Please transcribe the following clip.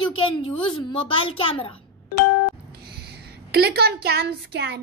You can use mobile camera. Click on CamScanner.